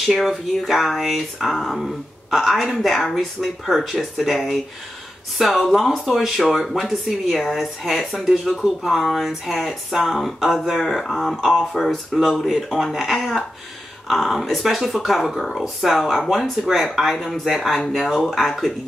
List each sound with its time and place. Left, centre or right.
0.0 s speech: centre
3.6 s speech: centre
14.0 s speech: centre